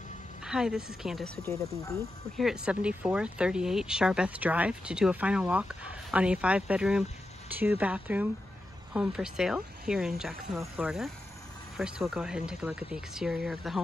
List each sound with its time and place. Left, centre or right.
0.4 s a woman's voice: centre